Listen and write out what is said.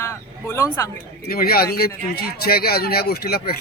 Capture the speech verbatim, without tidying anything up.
बोलावून सांगेल. नाही, म्हणजे अजून काही तुमची इच्छा आहे की अजून या गोष्टीला प्रश्न?